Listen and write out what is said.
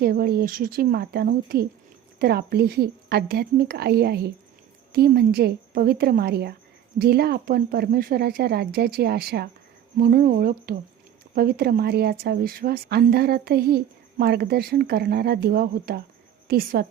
केवळ येशूची माता नव्हती, तर आपलीही आध्यात्मिक आई आहे. ती म्हणजे पवित्र मारिया, जिला आपण परमेश्वराच्या राज्याची आशा म्हणून ओळखतो. पवित्र मारियाचा विश्वास अंधारातही मार्गदर्शन करणारा दिवा होता. ती स्वतः.